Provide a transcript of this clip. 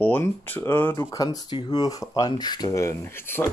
Und du kannst die Höhe einstellen. Ich zeig